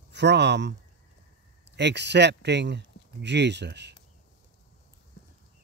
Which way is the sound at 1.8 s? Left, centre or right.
Right.